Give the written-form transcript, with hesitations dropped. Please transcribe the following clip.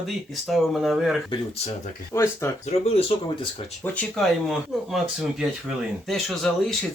Води і ставимо наверх блюдце таке. Ось так. Зробили соковитискач. Почекаємо, ну, максимум 5 хвилин. Те, що залишиться,